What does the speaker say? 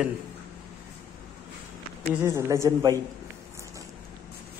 This is a legend bike.